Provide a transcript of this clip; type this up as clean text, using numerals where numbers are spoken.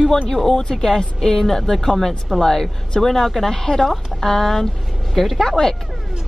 We want you all to guess in the comments below. So we're now going to head off and go to Gatwick.